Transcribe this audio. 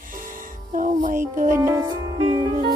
Oh my goodness.